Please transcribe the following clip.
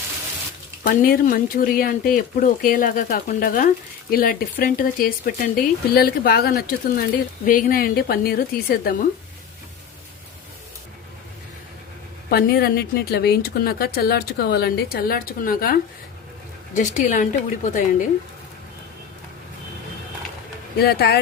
Paneer Manchuria అంటే ఎప్పుడు ఒకేలాగా కాకుండా ఇలా డిఫరెంట్గా చేసి పెట్టండి, పిల్లలకి బాగా నచ్చుతుందండి. వేగినాయండి పన్నీరు, తీసేద్దాము. పన్నీర్ అన్నిటిని ఇట్లా వేయించుకున్నాక చల్లార్చుకోవాలండి. చల్లార్చుకున్నాక జస్ట్ ఇలా అంటే ఊడిపోతాయండి. ఇలా తయారు.